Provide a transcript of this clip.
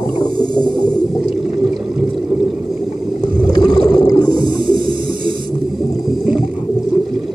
(no speech)